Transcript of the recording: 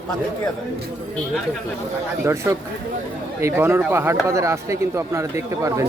দর্শক, এই বনরূপা হাট বাজারে আসলে কিন্তু আপনারা দেখতে পারবেন।